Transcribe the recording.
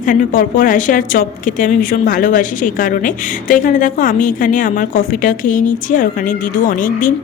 এখানে পরপর আসে, আর চপ খেতে আমি ভীষণ ভালোবাসি সেই কারণে। তো এখানে দেখো আমি এখানে আমার কফিটা খেয়ে নিচ্ছি, আর ওখানে দিদু অনেক দিন।